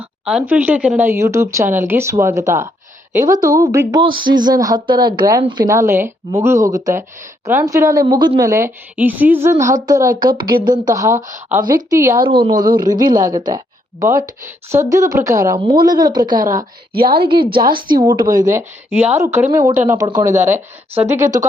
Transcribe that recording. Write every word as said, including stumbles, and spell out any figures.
ಅನ್ಫಿಲ್ಟರ್ Kannada YouTube ಚಾನಲ್ಗೆ ಸ್ವಾಗತ. ಇವತ್ತು big boss season ಹತ್ತರ ಗ್ರ್ಯಾಂಡ್ ಫಿನಾಲೆ ಮುಗಿದು ಹೋಗುತ್ತೆ. ಗ್ರ್ಯಾಂಡ್ ಫಿನಾಲೆ ಮುಗಿದ್ಮೇಲೆ ಈ ಸೀಸನ್ ಹತ್ತರ ಕಪ್ ಗೆದ್ದಂತಹ ಆ ವ್ಯಕ್ತಿ ಯಾರು ಅನ್ನೋದು ರಿವೀಲ್ ಆಗುತ್ತೆ. ಬಟ್ ಸದ್ಯದ ಪ್ರಕಾರ, ಮೂಲಗಳ ಪ್ರಕಾರ ಯಾರಿಗೆ ಜಾಸ್ತಿ ಓಟು ಬಂದಿದೆ, ಯಾರು ಕಡಿಮೆ ಓಟನ್ನು ಪಡ್ಕೊಂಡಿದ್ದಾರೆ, ಸದ್ಯಕ್ಕೆ ತುಕ.